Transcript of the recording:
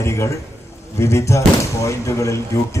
വിവിധ പോയിന്റുകളിൽ ഡ്യൂട്ടി.